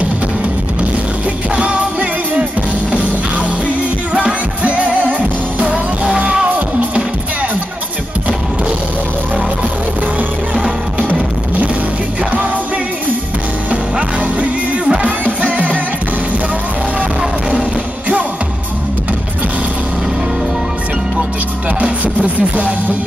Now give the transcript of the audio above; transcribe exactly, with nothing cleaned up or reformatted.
You can call me, I'll be right there. Oh, yeah. You can call me, I'll be right there. Oh, come on. Sempre pronto a escutar. Se precisar de